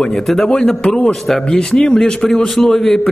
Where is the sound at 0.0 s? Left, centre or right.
Centre.